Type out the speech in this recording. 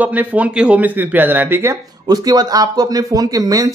अपने फोन के home screen पे आ जाना है, ठीक है। उसके बाद आपको अपने फोन के मेन